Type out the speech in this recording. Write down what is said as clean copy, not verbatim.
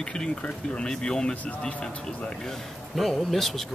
Executing correctly, or maybe Ole Miss's defense was that good. No, Ole Miss was